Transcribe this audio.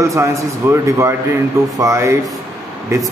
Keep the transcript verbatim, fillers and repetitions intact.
Sciences were divided into five.